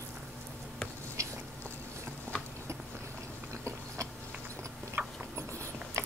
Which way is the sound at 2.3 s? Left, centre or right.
Right.